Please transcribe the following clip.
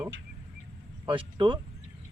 First.